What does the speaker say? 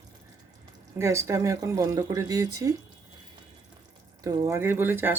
গ্যাসটা আমি এখন বন্ধ করে দিয়েছি। তো আগেই বলেছি।